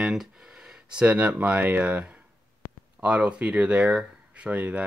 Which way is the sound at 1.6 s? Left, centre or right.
Right.